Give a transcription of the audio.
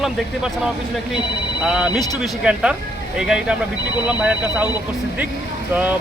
দেখতে পাচ্ছেন আমার পিছনে একটি মিৎসুবিশি ক্যান্টার। এই গাড়িটা আমরা বিক্রি করলাম ভাইয়ের কাছে, আবু বকর সিদ্দিক। তো।